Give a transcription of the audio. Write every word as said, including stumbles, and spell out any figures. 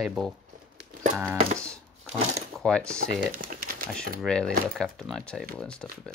Table and can't quite see it. I should really look after my table and stuff a bit.